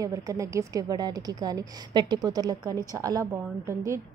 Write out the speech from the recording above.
ఎవరికైనా గిఫ్ట్ ఇవ్వడానికి కానీ పెట్టిపోతలకు కానీ చాలా బాగుంటుంది.